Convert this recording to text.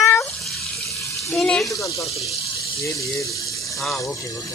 నేనే. ఏళ్ళు కనపడుతున్నాయి. ఏలు ఏలు. Okay okay.